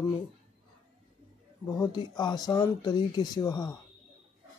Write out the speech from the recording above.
में बहुत ही आसान तरीके से वहाँ।